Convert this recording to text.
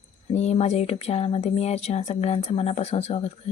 आणि माझ्या यूट्यूब चॅनलमध्ये मी अर्चना सगळ्यांचं मनापासून स्वागत करते.